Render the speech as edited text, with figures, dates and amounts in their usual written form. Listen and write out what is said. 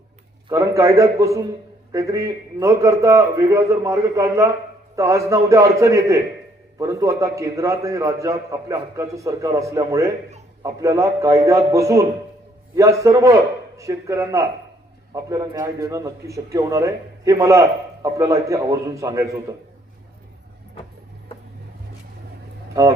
कारण कायद्यात बसून काहीतरी न करता वेगळा जर मार्ग काढला तर आज ना उद्या अडचण येते. परंतु आता केंद्रात आणि राज्यात आपल्या हक्काचं सरकार असल्यामुळे आपल्याला कायद्यात बसून या सर्व शेतकऱ्यांना आपल्याला न्याय देणं नक्की शक्य होणार आहे, हे मला आपल्याला इथे आवर्जून सांगायचं होतं.